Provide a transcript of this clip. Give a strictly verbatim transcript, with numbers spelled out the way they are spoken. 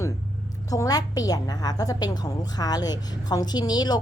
ธงแลกเปลี่ยนนะคะ ก็จะเป็นของลูกค้าเลย ของทีมนี้โล